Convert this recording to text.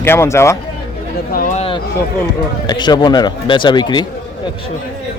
কেমন চাওয়া? 115। 115। বেচা বিক্রি? 100।